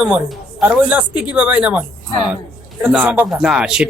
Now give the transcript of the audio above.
মরে, আর ওই লাশকে কিভাবে আইনা মারে? এটা তো সম্ভব না। না।